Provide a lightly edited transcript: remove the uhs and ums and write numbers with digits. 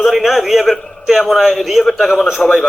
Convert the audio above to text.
জানি না, রিয়াবের মনে হয়, রিয়াবের টাকা মনে হয় সবাই।